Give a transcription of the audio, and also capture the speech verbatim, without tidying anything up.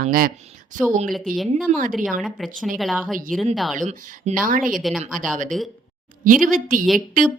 So உங்களுக்கு என்ன மாதிரியான பிரச்சனைகளாக இருந்தாலும் நாளைய தினம், அதாவது இருபத்தி எட்டு.